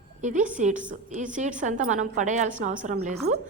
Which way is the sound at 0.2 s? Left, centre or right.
Right.